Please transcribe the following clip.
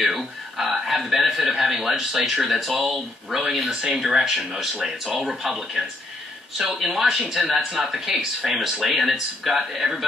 Do have the benefit of having a legislature that's all rowing in the same direction mostly. It's all Republicans. So in Washington, that's not the case, famously, and it's got everybody.